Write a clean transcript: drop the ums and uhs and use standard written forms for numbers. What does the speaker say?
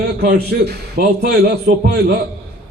Karşı baltayla, sopayla.